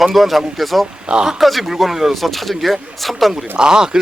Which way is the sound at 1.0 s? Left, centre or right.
Centre.